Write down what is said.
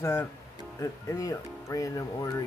In any random order.